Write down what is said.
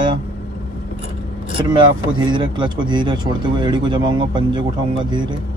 फिर मैं आपको धीरे धीरे क्लच को धीरे धीरे छोड़ते हुए एड़ी को जमाऊंगा, पंजे को उठाऊंगा धीरे धीरे।